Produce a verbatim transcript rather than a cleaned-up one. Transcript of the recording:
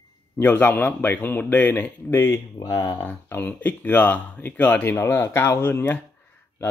Nhiều dòng lắm, bảy không một D này, ích đê và dòng ích giê. ích giê thì nó là cao hơn nhé. Là